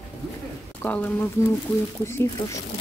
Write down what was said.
Шукали ми внуку якусь іграшку.